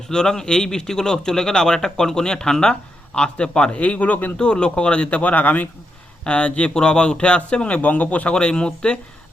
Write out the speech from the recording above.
সুতরাং এই বৃষ্টিগুলো চলে গেলে আবার একটা কনকনিয়ে ঠান্ডা আসতে পারে। এইগুলো কিন্তু লক্ষ্য করা যেতে পারে আগামী যে পূর্বাভাস উঠে আসছে। এবং এই বঙ্গোপসাগরে এই মুহূর্তে